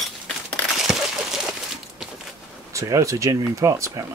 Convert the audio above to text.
Toyota genuine parts apparently.